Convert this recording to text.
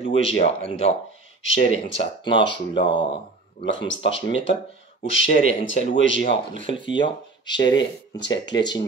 الواجهة عندها شارع نتاع 12 ولا 15 متر، والشارع نتاع الواجهة الخلفية شارع نتاع 30.